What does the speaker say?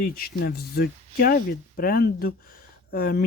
Взуття від бренду.